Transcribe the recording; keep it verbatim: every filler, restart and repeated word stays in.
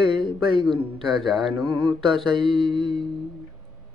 बैकुण्ठ जानु तसै।